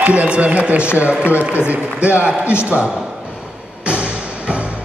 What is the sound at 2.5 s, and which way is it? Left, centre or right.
Speech, left.